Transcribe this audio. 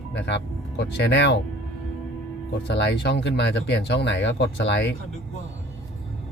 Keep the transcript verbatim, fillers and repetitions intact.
นะครับ กด Channel กดสไลด์ช่องขึ้นมาจะเปลี่ยนช่องไหนก็กดสไลด์ ข้านึกว่า